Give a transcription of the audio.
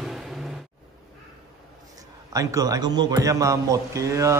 Anh Cường, anh có mua của em một cái.